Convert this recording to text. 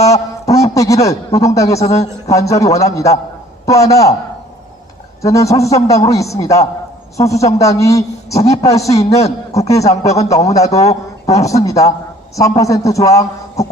도입되기를 노동당에서는 간절히 원합니다. 또 하나, 저는 소수정당으로 있습니다. 소수정당이 진입할 수 있는 국회 장벽은 너무나도 높습니다. 3% 조항.